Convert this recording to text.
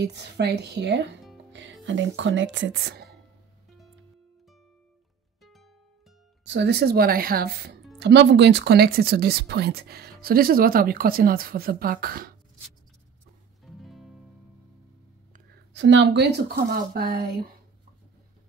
It's right here and then connect it. So this is what I have. I'm not even going to connect it to this point. So this is what I'll be cutting out for the back. So now I'm going to come out by